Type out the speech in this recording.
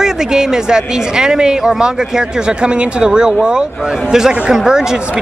Of the game is that these anime or manga characters are coming into the real world. Right. There's like a convergence.